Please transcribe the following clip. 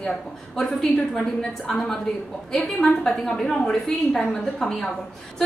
இருக்கும். ஒரு 15 to 20 minutes அந்த மாதிரி இருக்கும். எவ்ரி மந்த் பார்த்தீங்க அப்படின்னா அவங்களோட ஃபீடிங் டைம் வந்து கம்மியாகும். ஸோ